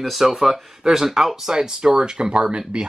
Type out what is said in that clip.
The sofa, there's an outside storage compartment behind.